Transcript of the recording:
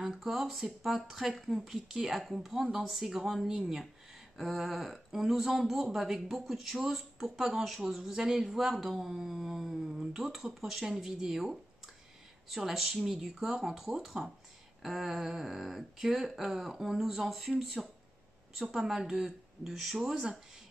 Un corps, c'est pas très compliqué à comprendre dans ses grandes lignes. On nous embourbe avec beaucoup de choses pour pas grand-chose. Vous allez le voir dans d'autres prochaines vidéos sur la chimie du corps, entre autres, que on nous enfume sur pas mal de choses.